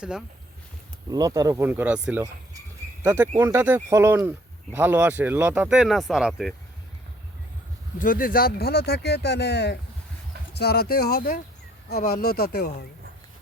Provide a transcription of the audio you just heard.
ছিলাম। লতা রোপণ করা ছিল, তাতে কোনটাতে ফলন ভালো আসে, লতাতে না চারাতে? যদি জাত ভালো থাকে তাহলে চারাতেও হবে, আবার লতাতেও হবে।